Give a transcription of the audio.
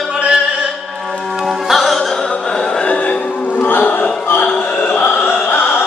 पड़े।